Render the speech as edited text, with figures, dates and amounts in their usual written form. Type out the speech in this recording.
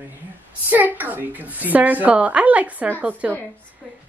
Circle. So you can see circle. I like circle too. Square, square.